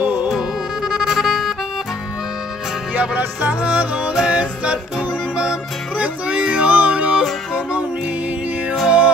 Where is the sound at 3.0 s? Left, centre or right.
Right.